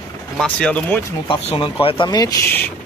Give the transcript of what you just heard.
Maciando muito, não tá funcionando corretamente.